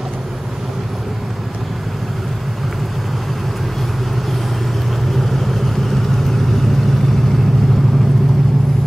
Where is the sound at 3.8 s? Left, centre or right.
Centre.